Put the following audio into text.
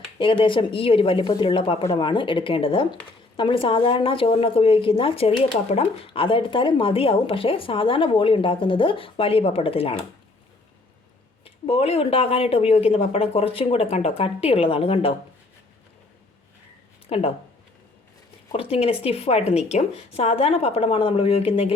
ഏകദേശം ഈ ഒരു വലിപ്പത്തിലുള്ള പപ്പടമാണ് എടുക്കേണ്ടത്. നമ്മൾ സാധാരണ ചോറിനൊക്കെ ഉപയോഗിക്കുന്ന ചെറിയ പപ്പടം അതെടുത്താലും മതിയാവും. പക്ഷേ സാധാരണ ബോളി ഉണ്ടാക്കുന്നത് വലിയ പപ്പടത്തിലാണ്. ബോളി ഉണ്ടാക്കാനായിട്ട് ഉപയോഗിക്കുന്ന പപ്പടം കുറച്ചും കൂടെ കണ്ടോ കട്ടിയുള്ളതാണ്. കണ്ടോ കണ്ടോ, കുറച്ചിങ്ങനെ സ്റ്റിഫായിട്ട് നിൽക്കും. സാധാരണ പപ്പടമാണ് നമ്മൾ ഉപയോഗിക്കുന്നതെങ്കിൽ.